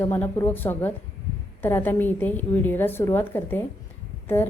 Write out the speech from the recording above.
मनपूर्वक स्वागत. तर आता मी इथे व्हिडिओला सुरुवात करते. तर.